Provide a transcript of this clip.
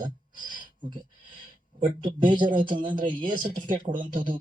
Okay, but ಬೇಜಾರಾಯ್ತು ಅಂತಂದರೆ A certificate ಕೊಡುವಂಥದ್ದು.